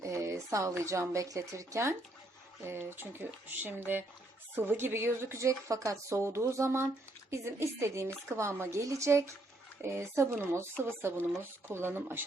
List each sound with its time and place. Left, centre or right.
0.0 s a woman's voice: right